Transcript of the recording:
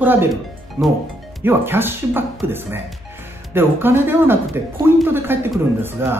ラベルの要はキャッシュバックですね。で、お金ではなくてポイントで返ってくるんですが、